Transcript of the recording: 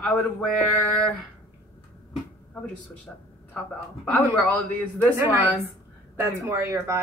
I would just switch that top out. But I would wear all of these. This one. Nice. That's more your vibe.